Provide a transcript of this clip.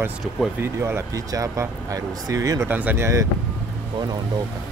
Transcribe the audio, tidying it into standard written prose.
Sichukue video wala picha hapa, hairuhusiwi. Hii ndo Tanzania yetu. Kwa hiyo naondoka.